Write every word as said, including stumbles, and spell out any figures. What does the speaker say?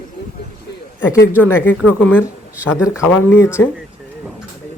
এক একজন এক এক রকমের স্বাদের খাবার নিয়েছে।